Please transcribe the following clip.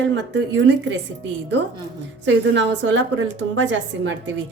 ಮತ್ತು unique recipe ಇದು. So ಇದು ನಾವು ಸೋಲಾಪುರಲ್ಲಿ ತುಂಬಾ ಜಾಸ್ತಿ ಮಾಡ್ತೀವಿ.